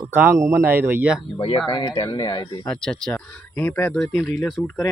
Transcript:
कहाँ घूमन आए थे भैया? भैया कहीं नहीं, टहलने आए थे। अच्छा, यहीं पे दो तीन रीलें शूट करें।